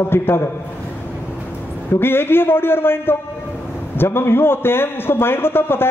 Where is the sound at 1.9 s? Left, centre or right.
Left.